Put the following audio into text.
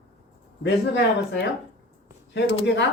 몇을 가야겠어요? 최 두 개가?